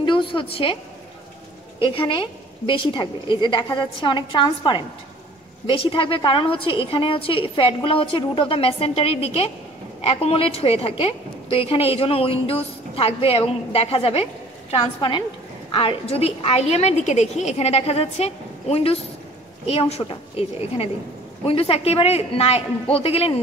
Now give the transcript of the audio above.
Windows হচ্ছে এখানে বেশি থাকবে, এই যে দেখা যাচ্ছে অনেক ট্রান্সপারেন্ট বেশি থাকবে, কারণ হচ্ছে এখানে হচ্ছে ফ্যাটগুলো হচ্ছে root of the মেসেন্টারির দিকে অ্যাকুমুলেট হয়ে থাকে, তো এখানে এই জন্য উইন্ডোজ থাকবে এবং দেখা যাবে ট্রান্সপারেন্ট। আর যদি আইলিয়ামের দিকে দেখি, এখানে দেখা যাচ্ছে উইন্ডোজ এই অংশটা, এই যে এখানে দেখি উইন্ডোজ একেবারে নাই বলতে গেলে।